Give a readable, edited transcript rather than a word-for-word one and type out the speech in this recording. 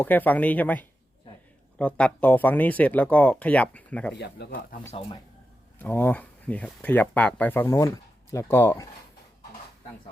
แค่ฝั่งนี้ใช่ไหม ใช่ เราตัดต่อฝั่งนี้เสร็จแล้วก็ขยับนะครับ ขยับแล้วก็ทำเสาใหม่ อ๋อ นี่ครับ ขยับปากไปฝั่งโน้น แล้วก็ ตั้งเสา